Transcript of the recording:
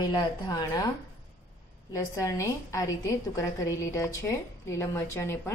લીલા ધાણા, લસણને આ રીતે ટુકડા કરી લીધા છે. લીલા મરચાંને પણ.